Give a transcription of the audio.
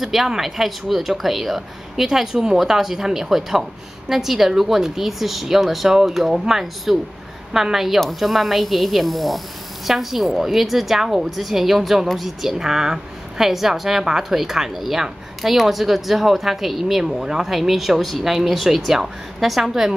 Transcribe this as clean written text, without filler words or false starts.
是不要买太粗的就可以了，因为太粗磨到其实它们也会痛。那记得，如果你第一次使用的时候，由慢速慢慢用，就慢慢一点一点磨。相信我，因为这家伙我之前用这种东西剪它，它也是好像要把它腿砍了一样。那用了这个之后，它可以一面磨，然后它一面休息，那一面睡觉。那相对。